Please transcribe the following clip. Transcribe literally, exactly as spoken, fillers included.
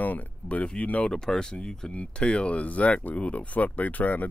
On it. But if you know the person, you can tell exactly who the fuck they trying to.